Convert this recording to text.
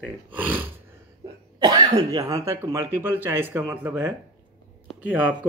हैं। जहाँ तक मल्टीपल चॉइस का मतलब है कि आपको।